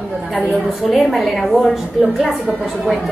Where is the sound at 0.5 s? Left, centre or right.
Centre.